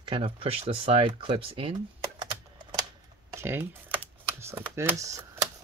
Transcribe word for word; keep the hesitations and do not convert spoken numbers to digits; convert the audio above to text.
Kind of push the side clips in. Okay, just like this.